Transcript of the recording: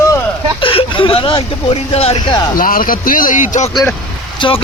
मला इथे पोरींचा लाडका. लाडका तू ही चॉकलेट.